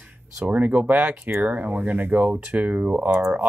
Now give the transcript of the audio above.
So we're going to go back here and we're going to go to our